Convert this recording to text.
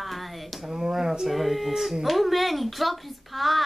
Turn him around so everybody can see. Oh man, he dropped his pie.